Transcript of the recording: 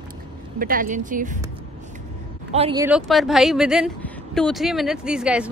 Battalion chief. और ये लोग पर भाई within 2-3 minutes these guys.